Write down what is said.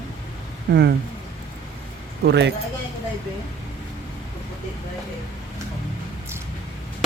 Correct. Kaya ko dahil, be. Puti ba eh.